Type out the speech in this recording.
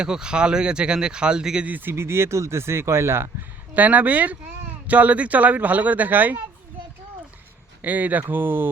দেখো খাল হয়ে গেছে, এখান থেকে খাল থেকে জিসিবি দিয়ে তুলতেছে কয়লা, তাই না বীর? চল ওদিক চল আবির, ভালো করে দেখাই। এই দেখো।